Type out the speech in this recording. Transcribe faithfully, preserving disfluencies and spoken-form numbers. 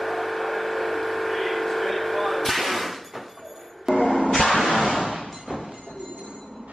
Three, two, one.